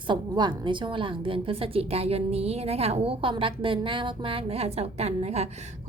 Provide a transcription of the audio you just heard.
สมหวังในช่วงเวลาเดือนพฤศจิกายนนี้นะคะโอ้ความรักเดินหน้ามากๆนะคะชาวกันนะคะ